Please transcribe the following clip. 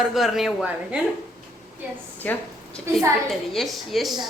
Burger ને એવું આવે હે ને? યસ. જો ચટણી પટેલ, યસ.